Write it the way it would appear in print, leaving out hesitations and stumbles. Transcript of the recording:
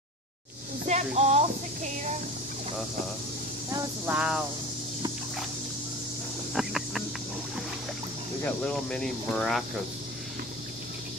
Is that all cicada? Uh-huh. That was loud. We got little mini maracas.